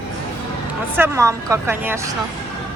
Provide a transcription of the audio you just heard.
Оце мамка, конечно.